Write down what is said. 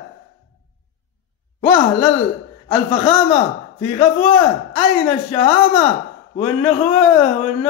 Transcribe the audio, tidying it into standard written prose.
وأهل الفخامة في غفوة، أين الشهامة والنخوة؟